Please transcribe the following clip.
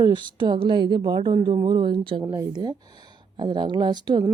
ಎಷ್ಟು ಅಗಲ ಇದೆ ಬಾರ್ಡ್ರ್, ಒಂದು 3.5 ಇಂಚ್ ಅಗಲ ಇದೆ. ಅದರ ಅಗಲ ಅಷ್ಟು ಅದನ್ನು.